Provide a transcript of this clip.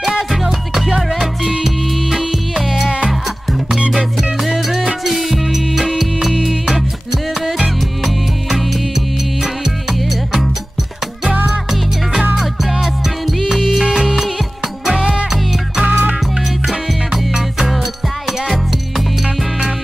There's no security, yeah, in this liberty, liberty. What is our destiny? Where is our place in this society?